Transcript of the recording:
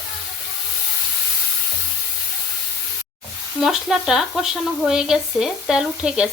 মশলাটা কষানো হয়ে গেছে, তেল উঠে গেছে।